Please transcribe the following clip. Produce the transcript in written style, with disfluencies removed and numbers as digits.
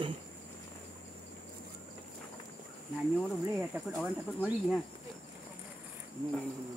Nanyo tu boleh, takut orang takut meli ha. Ini.